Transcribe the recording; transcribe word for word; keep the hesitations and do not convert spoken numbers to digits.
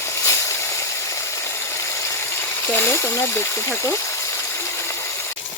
চলো তোমরা দেখতে থাকো।